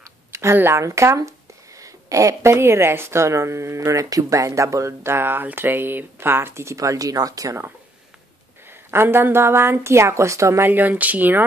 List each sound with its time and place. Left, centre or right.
0.0 s a sound: right
0.6 s a woman's voice: right
0.8 s speech: right
3.8 s speech: right
8.6 s a woman's voice: right
10.6 s speech: right